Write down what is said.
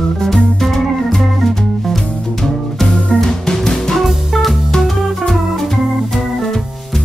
(no speech)